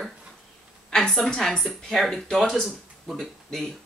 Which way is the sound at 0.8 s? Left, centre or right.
Centre.